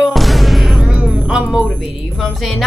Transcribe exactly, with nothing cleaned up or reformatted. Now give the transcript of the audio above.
I'm motivated, you feel what I'm saying?